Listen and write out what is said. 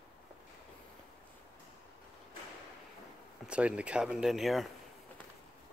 Inside in the cabin then here.